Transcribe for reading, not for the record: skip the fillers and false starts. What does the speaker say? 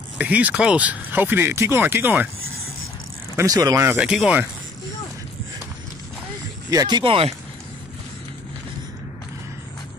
He's close. Hopefully, keep going, keep going. Let me see where the line's at. Keep going. Yeah, keep going.